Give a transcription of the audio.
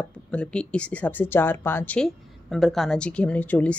मतलब कि इस हिसाब से 4, 5, 6 नंबर कान्हा जी की हमने चोली।